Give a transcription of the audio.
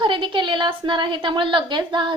खरेदी केलेला असणार आहे, त्यामुळे लगेच 10